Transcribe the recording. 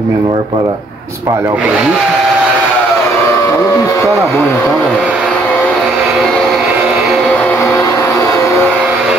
Menor para espalhar o produto. Olha o bicho tá na banha, tá, galera?